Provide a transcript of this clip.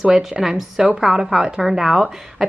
Switch, and I'm so proud of how it turned out. I